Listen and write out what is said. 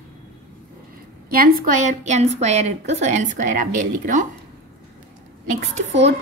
N square n square இருக்குது. So n square அப்படி எழுதிக்கிறோம். Next fourth.